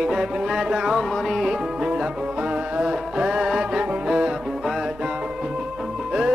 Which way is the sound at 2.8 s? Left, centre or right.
Centre.